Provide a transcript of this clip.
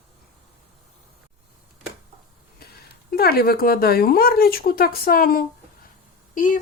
Далі викладаю марлечку так само і